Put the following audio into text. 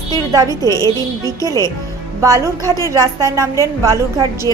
দাবিতে এদিন বিকেলে বালুরঘাটের রাস্তায় নামলেন বালুরঘাট জেলা।